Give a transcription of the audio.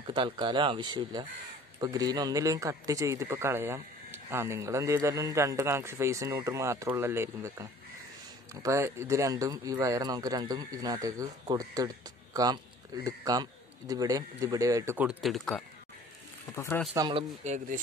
നമുക്ക് തൽക്കാലം ആവശ്യമില്ല. ഇപ്പോൾ ഗ്രീൻ ഒന്നില്ലെങ്കിൽ കട്ട് ചെയ്തിപ്പോൾ കളയാം. നിങ്ങളെന്ത് ചെയ്താലും രണ്ട് connection face neutral മാത്രമുള്ളല്ലായിരിക്കും വെക്കണം. അപ്പോൾ ഇത് രണ്ടും ഈ വയർ നമുക്ക് രണ്ടും ഇതിനകത്തേക്ക് കൊടുത്തെടുക്കാം, എടുക്കാം. ഇതിവിടെയും ഇതിവിടെയായിട്ട് കൊടുത്തെടുക്കാം. അപ്പോൾ ഫ്രണ്ട്സ്, നമ്മൾ ഏകദേശം